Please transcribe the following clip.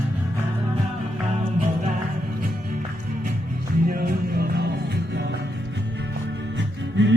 마음보다 지려운 건 없을까.